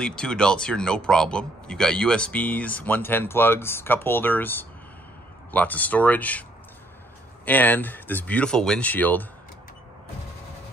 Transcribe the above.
Sleep two adults here, no problem. You've got USBs, 110 plugs, cup holders, lots of storage, and this beautiful windshield.